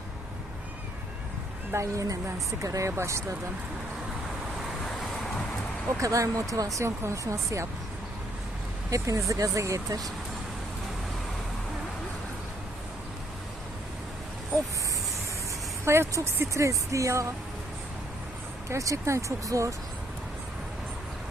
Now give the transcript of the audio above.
Ben yeniden sigaraya başladım. O kadar motivasyon konuşması yap. Hepinizi gaza getir. Of, hayat çok stresli ya. Gerçekten çok zor.